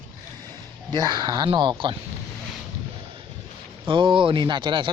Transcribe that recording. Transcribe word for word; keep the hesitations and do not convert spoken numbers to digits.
เดี๋ยวหาหน่อก่อน โอ้ นี่น่าจะได้สัก